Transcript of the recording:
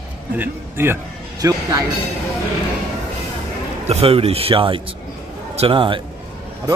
Isn't it? Here. The food is shite. Tonight, I don't